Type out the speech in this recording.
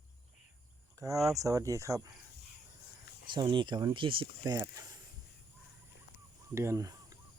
ครับ สวัสดีครับ เช้านี้กับวันที่ 18 เดือน